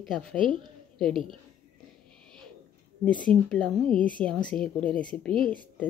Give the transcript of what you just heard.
Fry ready. இது சிம்பிளாகவும் ஈஸியாகவும் செய்யக்கூடிய ரெசிபி.